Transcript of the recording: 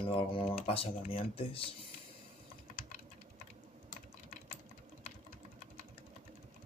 Luego, como me ha pasado a mí antes.